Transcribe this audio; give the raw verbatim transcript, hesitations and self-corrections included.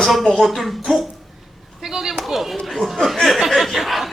먹었던 국. 태국의 국.